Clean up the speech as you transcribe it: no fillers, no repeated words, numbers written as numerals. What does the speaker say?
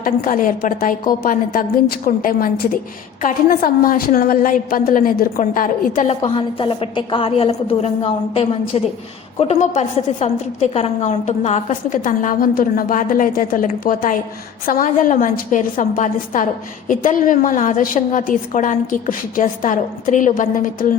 ఆటంకాలు ఏర్పడతాయి. కోపాన్ని తగ్గించుకుంటే మంచిది. కఠిన సంభాషణల వల్ల ఇబ్బందులను ఎదుర్కొంటారు. ఇతరులకు హాని తలపెట్టే కార్యాలకు దూరంగా ఉంటే మంచిది. కుటుంబ పరిస్థితి సంతృప్తికరంగా ఉంటుంది. ఆకస్మిక ధనలాభంతో రుణ బాధలు అయితే తొలగిపోతాయి. సమాజంలో మంచి పేరు సంపాదిస్తారు. ఇతరులు మిమ్మల్ని ఆదర్శంగా తీసుకోవడానికి కృషి చేస్తారు. స్త్రీలు బంధుమిత్రుల